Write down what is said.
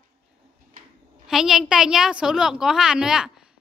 Hãy nhanh tay nhá, số lượng có hạn thôi ạ.